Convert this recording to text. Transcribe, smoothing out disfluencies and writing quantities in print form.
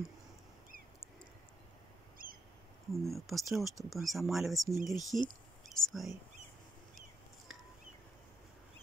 Он ее построил, чтобы замаливать в ней грехи свои.